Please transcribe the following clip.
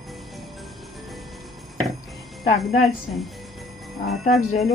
Так, дальше. Также.